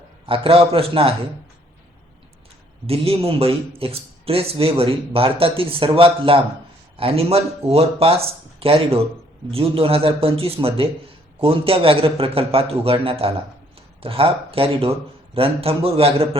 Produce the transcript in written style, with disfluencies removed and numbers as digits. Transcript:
11वा प्रश्न आहे, दिल्ली मुंबई एक्सप्रेसवेवरील भारतातील सर्वात लांब ॲनिमल ओव्हरपास कॉरिडॉर जून 2025मध्ये कोणत्या व्याघ्र प्रकल्पात उघडण्यात आला? तर हा कॉरिडॉर रणथंबोर व्याघ्र.